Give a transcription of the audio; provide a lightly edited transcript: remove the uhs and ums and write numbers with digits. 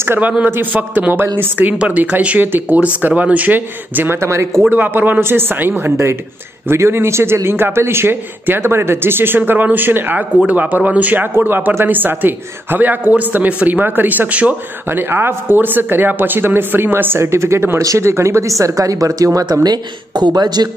કરવાનું નથી, ફક્ત મોબાઈલની સ્ક્રીન પર દેખાય છે તે કોર્સ કરવાનો છે, જેમાં તમારે કોડ વાપરવાનો છે સાઈમ 100. વિડીયોની નીચે જે લિંક આપેલી છે ત્યાં તમારે રજિસ્ટ્રેશન કરવાનું છે અને આ કોડ વાપરવાનું છે. આ કોડ વાપરતાની સાથે હવે આ કોર્સ તમે ફ્રીમાં કરી શકશો અને આ કોર્સ કર્યા પછી તમને ફ્રીમાં સર્ટિફિકેટ મળશે, જે ઘણી બધી સરકારી ભરતીઓમાં તમને ખૂબ જ